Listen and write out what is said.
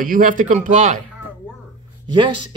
You have to comply. How it works. Yes,